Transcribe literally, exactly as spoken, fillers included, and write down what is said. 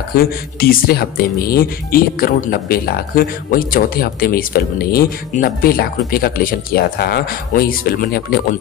तीसरे हफ्ते में एक करोड़ नब्बे लाख, वहीं चौथे हफ्ते में इस फिल्म ने नब्बे लाख रुपए का कलेक्शन किया था। वहीं इस फिल्म ने अपने।